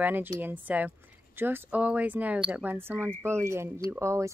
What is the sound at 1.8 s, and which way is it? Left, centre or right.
Speech, centre.